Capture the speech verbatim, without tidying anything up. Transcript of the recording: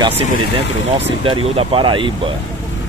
Cacimba de dentro do nosso interior da Paraíba.